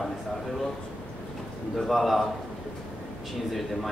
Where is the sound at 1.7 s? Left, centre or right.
Centre.